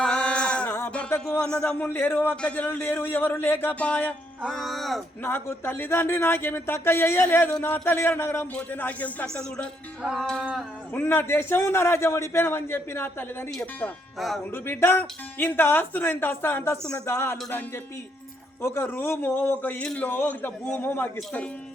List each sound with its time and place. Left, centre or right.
0.0 s a sound: centre
1.4 s music: centre
1.8 s speech: left
4.4 s speech: centre
5.2 s speech: left
8.7 s speech: left
9.2 s music: centre
10.9 s a man's voice: left
14.2 s speech: centre
14.5 s a man's voice: left
18.6 s a man's voice: left